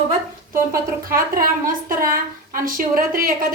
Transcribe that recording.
सोबत तोंडपात्र खात राहा, मस्त राहा आणि शिवरात्री एकादशी.